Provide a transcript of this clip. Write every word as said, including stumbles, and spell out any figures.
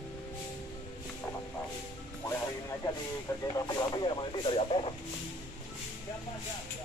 Mantap. Mulai hari ini aja dikerjain rapi-rapi ya, Mang Edi, dari atas. Siap, Pak, siap.